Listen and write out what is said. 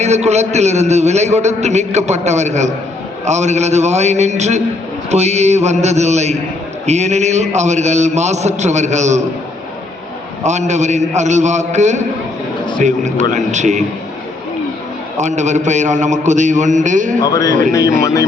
மனித குலத்திலிருந்து விலை கொடுத்து மீட்கப்பட்டவர்கள். அவர்களது வாய் நின்று பொய்யே வந்ததில்லை, ஏனெனில் அவர்கள் மாசற்றவர்கள். ஆண்டவரின் அருள்வாக்கு. இறைவனுக்கு நன்றி. ஆண்டவர் பெயரால் நமக்கு உதவி உண்டு. அவரே விண்ணையும் மண்ணையும்.